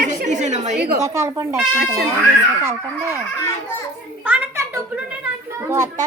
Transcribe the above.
ఇంకా కలపండి, ఇంకా కలపండి. ఇంకో వస్తా.